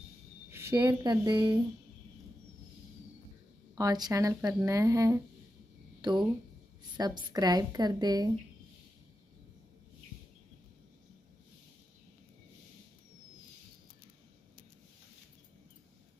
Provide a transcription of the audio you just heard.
Share कर दे और channel पर नए हैं तो सब्सक्राइब कर दे।